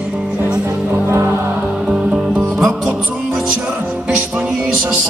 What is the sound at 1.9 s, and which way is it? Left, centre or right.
Music, centre.